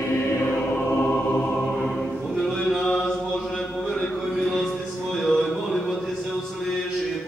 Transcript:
Помилуй нас, Боже, по великой милости Своей, молимо Ти ся, услыши и